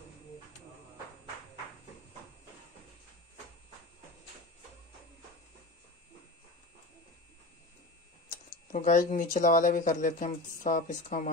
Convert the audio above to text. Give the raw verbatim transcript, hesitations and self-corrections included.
तो गाइस निचला वाला भी कर लेते हैं हम साफ इसका।